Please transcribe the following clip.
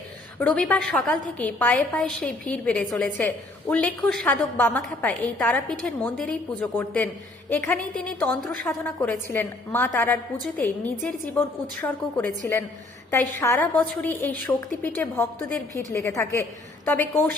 রবিবার সকাল থেকেই পায়ে পায়ে সেই ভিড় বেড়ে চলেছে। উল্লেখ্য, সাধক বামাখ্যাপা এই তারাপীঠের মন্দিরেই পুজো করতেন। এখানেই তিনি তন্ত্র সাধনা করেছিলেন। মা তারার পুজোতেই নিজের জীবন উৎসর্গ করেছিলেন। তাই সারা বছরই এই শক্তিপীঠে ভক্তদের ভিড় লেগে থাকে। তবে।